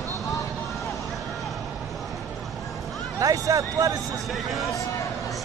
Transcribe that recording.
Nice athleticism, Goose.